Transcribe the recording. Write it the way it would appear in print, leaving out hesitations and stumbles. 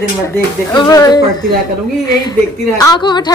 दिन भर देख देख के पढ़ती रहा करूंगी, यही देखती रहा। आंखों में।